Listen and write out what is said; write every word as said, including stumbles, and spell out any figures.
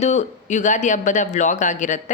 ಇದು ಯುಗಾದಿ ಹಬ್ಬದ ವ್ಲಾಗ್ ಆಗಿರುತ್ತೆ.